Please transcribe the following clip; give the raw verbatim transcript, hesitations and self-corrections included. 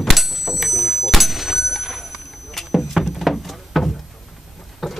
Такими способом.